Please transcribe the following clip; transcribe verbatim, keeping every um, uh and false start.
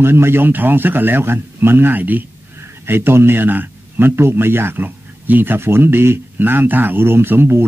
เงินมายมทองซะก็แล้วกันมันง่ายดี ไอ้ต้นเนี่ยนะมันปลูกไม่ยากหรอกยิ่งถ้าฝนดีน้ำท่าอุดมสมบูรณ์